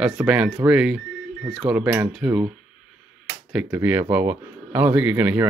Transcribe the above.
That's the band 3. Let's go to band 2. Take the VFO. I don't think you're going to hear